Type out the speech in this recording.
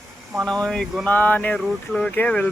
మనం ఈ గుణ అనే రూట్లోకే.